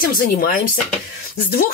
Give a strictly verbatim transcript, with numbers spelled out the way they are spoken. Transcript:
Этим занимаемся. С двух.